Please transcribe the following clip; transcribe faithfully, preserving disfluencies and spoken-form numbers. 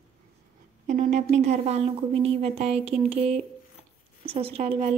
इन्होंने अपने घर वालों को भी नहीं बताया कि इनके ससुराल वाले।